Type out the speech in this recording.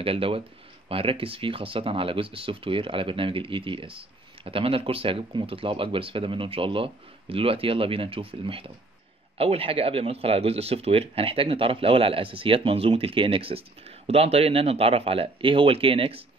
المجال دوت، وهنركز فيه خاصة على جزء ال software على برنامج ال ETS. أتمنى الكورس يعجبكم وتطلعوا باكبر استفاده منه ان شاء الله. ودلوقتي يلا بينا نشوف المحتوى. أول حاجة قبل ما ندخل على جزء ال software هنحتاج نتعرف الأول على أساسيات منظومة ال KNX system، وده عن طريق اننا نتعرف على إيه هو ال KNX.